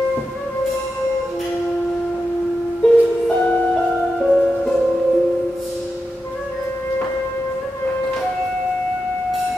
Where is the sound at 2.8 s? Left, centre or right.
Centre.